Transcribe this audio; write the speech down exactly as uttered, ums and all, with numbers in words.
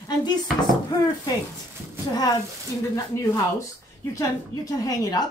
And this is perfect to have in the new house. You can, you can hang it up.